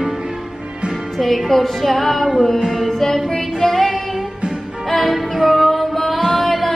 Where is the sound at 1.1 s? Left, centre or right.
Centre.